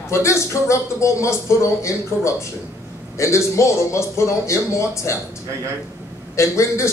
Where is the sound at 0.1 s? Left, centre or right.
Left.